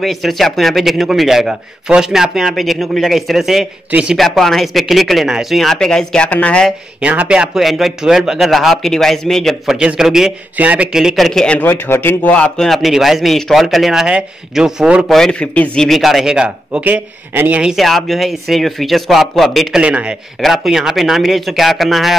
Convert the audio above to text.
इस तरह से आपको यहाँ पे देखने को मिल जाएगा। फर्स्ट में आपको यहाँ पे देखने को मिल जाएगा इस तरह से, तो इसी पे आपको आना है, इस पे क्लिक कर लेना है। सो यहाँ पे गाइस क्या करना है, यहाँ पे आपको एंड्रॉइड 12 अगर रहा आपके डिवाइस में जब परचेज करोगे तो यहाँ पे क्लिक करके एंड्रॉइड 13 को आपको अपने डिवाइस में इंस्टॉल कर लेना है, जो 4.50 GB का रहेगा। ओके, एंड यहीं से आप जो है इससे जो फीचर्स को आपको अपडेट कर लेना है। अगर आपको यहाँ पे ना मिले तो क्या करना है,